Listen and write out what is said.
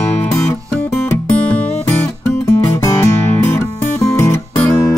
(no speech)